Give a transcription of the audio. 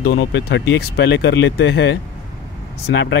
दोनों पे 30x पहले कर लेते हैं। स्नैपड्रैगन।